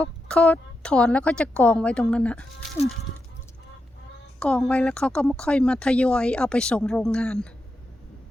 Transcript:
เขาถอนแล้วเขาจะกองไว้ตรงนั้นนะ กองไว้แล้วเขาก็ค่อยมาทยอยเอาไปส่งโรงงาน